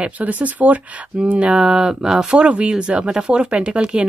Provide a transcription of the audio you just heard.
So this is four of wheels, मतलब four of pentacle की।